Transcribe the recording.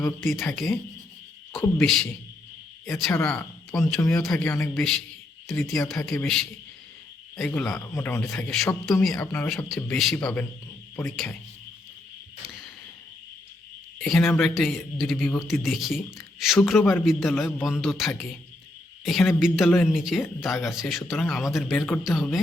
বিভক্তি থাকে খুব বেশি। এছাড়া পঞ্চমীও থাকে অনেক বেশি, তৃতীয়া থাকে বেশি, এগুলা মোটামুটি থাকে। সপ্তমী আপনারা সবচেয়ে বেশি পাবেন পরীক্ষায়। এখানে আমরা একটা দুটি বিভক্তি দেখি। শুক্রবার বিদ্যালয় বন্ধ থাকে। এখানে বিদ্যালয়ের নিচে দাগ আছে, সুতরাং আমাদের বের করতে হবে।